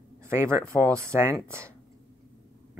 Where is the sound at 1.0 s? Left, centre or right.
Centre.